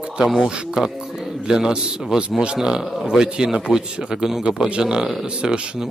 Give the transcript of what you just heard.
К тому, как для нас возможно войти на путь Рагануга Бхаджана совершенным.